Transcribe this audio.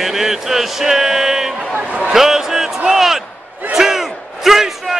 And it's a shame, 'cause it's 1, 2, 3 strikes.